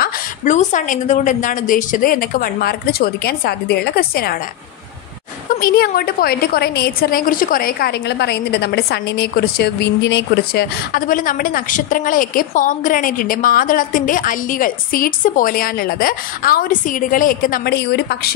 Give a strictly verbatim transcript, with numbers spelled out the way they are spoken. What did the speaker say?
Blue sun എന്നതുകൊണ്ട് എന്താണ് ഉദ്ദേശിച്ചത് എന്നൊക്കെ വൺ മാർക്കിന് ചോദിക്കാൻ സാധ്യതയുള്ള ക്വസ്റ്റ്യൻ ആണ്. അപ്പം ഇനി അങ്ങോട്ട് പോയിട്ട് കുറേ നേച്ചറിനെ കുറിച്ച് കുറേ കാര്യങ്ങൾ പറയുന്നുണ്ട്. നമ്മുടെ സണ്ണിനെ കുറിച്ച്, വിൻഡിനെ കുറിച്ച്, അതുപോലെ നമ്മുടെ നക്ഷത്രങ്ങളെയൊക്കെ പോംഗ്രാനൈറ്റിന്റെ മാതളത്തിന്റെ അല്ലികൾ സീഡ്സ് പോലെയാണുള്ളത്. ആ ഒരു സീഡുകളെയൊക്കെ നമ്മുടെ ഈ ഒരു പക്ഷി.